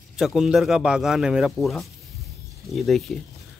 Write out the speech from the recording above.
चुकंदर का बागान है मेरा पूरा, ये देखिए।